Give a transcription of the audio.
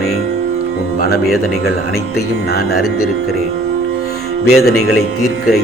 உன் மனவேதனைகள் அனைத்தையும் நான் அறிந்திருக்கிறேன். வேதனைகளை தீர்க்க.